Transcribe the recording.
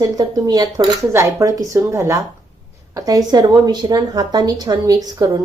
तर तुम्ही यात थोडंसं जायफळ किसून घाला. आता हे सर्व मिश्रण हाताने छान मिक्स करून.